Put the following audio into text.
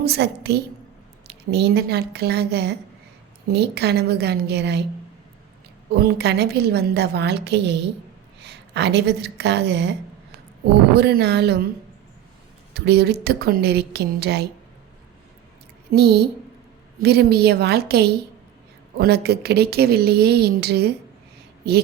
சக்தி, நீண்ட நாட்களாக நீ கனவு காண்கிறாய். உன் கனவில் வந்த வாழ்க்கையை அடைவதற்காக ஒவ்வொரு நாளும் துடிதுடித்து கொண்டிருக்கின்றாய். நீ விரும்பிய வாழ்க்கை உனக்கு கிடைக்கவில்லையே என்று.